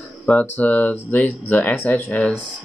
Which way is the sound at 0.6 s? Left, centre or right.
Left.